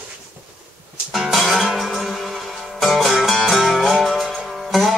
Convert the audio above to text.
(no speech)